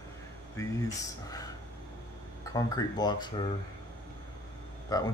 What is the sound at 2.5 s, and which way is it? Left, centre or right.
Speech, centre.